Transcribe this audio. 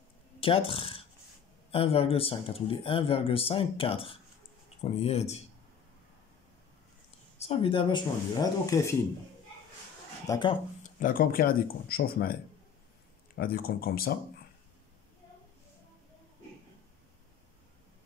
4 1,5 كتولي 1,5 4، تكون هي هادي. صافي. دابا شنو ندير؟ هادو كافيين، d'accord. La courbe كي غادي يكون، شوف معايا، غادي يكون comme ça.